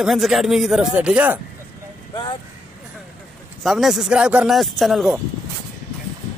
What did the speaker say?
Defence academy की तरफ से, ठीक है। सबने सब्सक्राइब करना है इस चैनल को।